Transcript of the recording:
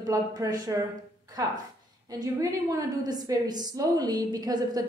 Blood pressure cuff. And you really want to do this very slowly, because if the